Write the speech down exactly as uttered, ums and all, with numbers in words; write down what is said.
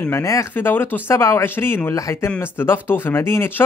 المناخ في دورته السبعة وعشرين واللي هيتم استضافته في مدينة شرم.